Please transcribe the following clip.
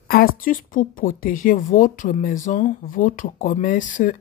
Astuce pour protéger votre maison, votre commerce.